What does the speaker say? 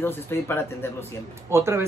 Estoy para atenderlos siempre. Otra vez.